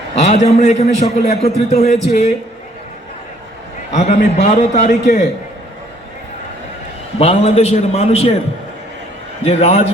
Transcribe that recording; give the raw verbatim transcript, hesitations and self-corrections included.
আজ আমরা এখানে সকলে একত্রিত হয়েছি। আগামী বারো তারিখে বাংলাদেশের মানুষের যে রাজ।